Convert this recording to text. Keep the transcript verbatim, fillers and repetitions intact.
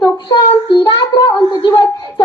सुख, शांती, रात्र अंत दिवस.